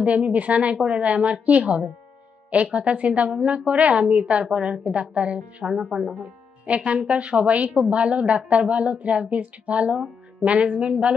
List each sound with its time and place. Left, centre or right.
0.0 s a woman's voice: right
6.6 s a woman's voice: right